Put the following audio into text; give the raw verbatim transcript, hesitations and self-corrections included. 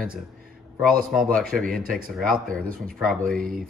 For all the small block Chevy intakes that are out there, this one's probably